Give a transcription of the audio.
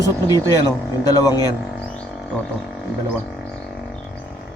Lusot mo dito yan, oh. Yung dalawang yan. Ito, yung dalawa.